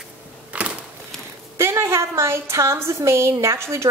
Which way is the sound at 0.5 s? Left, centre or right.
Centre.